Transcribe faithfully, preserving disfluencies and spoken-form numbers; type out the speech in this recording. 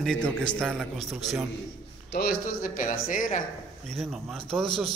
Bonito que está la construcción. Todo esto es de pedacera. Miren nomás, todo eso es.